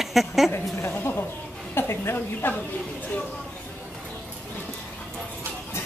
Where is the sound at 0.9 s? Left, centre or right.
Left.